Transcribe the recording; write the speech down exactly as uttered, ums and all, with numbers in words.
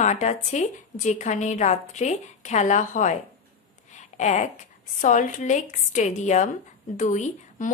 মাঠ আছে যেখানে রাত্রে খেলা হয়? এক, সল্টলেক স্টেডিয়াম, দুই।